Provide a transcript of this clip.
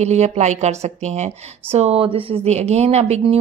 लिए अप्लाई कर सकते हैं। So this is the again a big news.